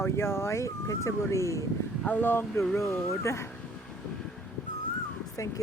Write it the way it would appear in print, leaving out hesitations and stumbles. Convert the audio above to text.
ย้อยเพชรบุรี along the road. Thank you.